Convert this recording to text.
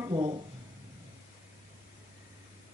Wolf.